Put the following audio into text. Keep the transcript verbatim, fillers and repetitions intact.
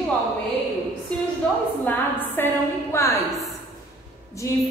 Ao meio se os dois lados serão iguais. De